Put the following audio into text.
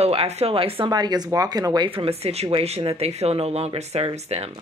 So I feel like somebody is walking away from a situation that they feel no longer serves them.